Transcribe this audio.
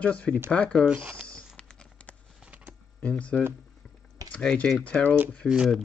Rodgers für die Packers. Insert. AJ Terrell für